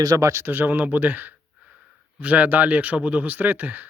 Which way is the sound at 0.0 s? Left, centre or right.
Right.